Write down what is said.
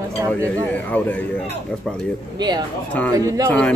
Oh yeah, I would, yeah. That's probably it. Yeah. Time. You know. Time.